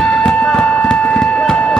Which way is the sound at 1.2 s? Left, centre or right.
Left.